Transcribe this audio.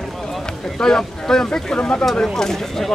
Toi on pikkusen matalampi.